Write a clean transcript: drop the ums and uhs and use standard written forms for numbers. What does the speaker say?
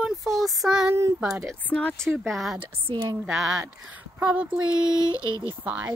In full sun, but it's not too bad seeing that probably 85.